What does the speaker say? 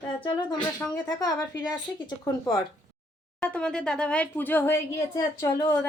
তা চলো তোমরা সঙ্গে থাকো, আবার ফিরে আসছি কিছুক্ষণ পর। তোমাদের দাদাভাইয়ের পুজো হয়ে গিয়েছে, আর চলো।